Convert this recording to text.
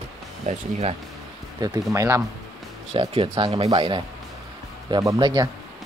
Đây sẽ như này. Từ cái máy 5 sẽ chuyển sang cái máy 7 này. Bây giờ bấm next nhá.